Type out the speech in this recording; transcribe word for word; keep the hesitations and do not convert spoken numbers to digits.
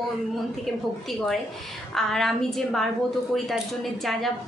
মন থেকে ভক্তি করে। আর আমি যে বার ব্রত করি তার জন্যে যা যা।